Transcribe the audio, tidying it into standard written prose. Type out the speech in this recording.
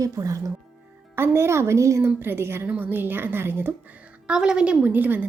പുണർന്നു. അന്നേരം അവനിൽ നിന്നും പ്രതികരണമൊന്നുമില്ല എന്നറിഞ്ഞതും അവൾ അവന്റെ മുന്നിൽ വന്ന്.